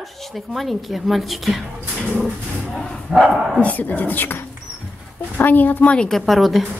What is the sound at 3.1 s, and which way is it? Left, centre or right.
Speech, centre.